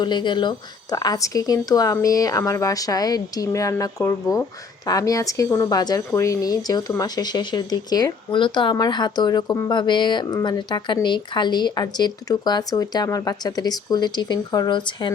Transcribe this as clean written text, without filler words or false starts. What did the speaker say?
চলে গেল। তো আজকে কিন্তু আমি আমার বাসায় ডিম রান্না করব। তো আমি আজকে কোনো বাজার করিনি, যেহেতু মাসের শেষের দিকে। মূলত আমার হাতে ওইরকমভাবে মানে টাকা নেই, খালি। আর যেটুকু আছে ওইটা আমার বাচ্চাদের স্কুলে টিফিন খরচ, হ্যান।